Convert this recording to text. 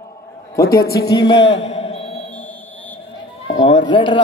बहुत ही अच्छी टीम है और रेडर।